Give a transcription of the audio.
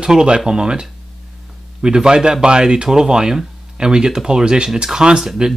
Total dipole moment. We divide that by the total volume, and we get the polarization. It's constant.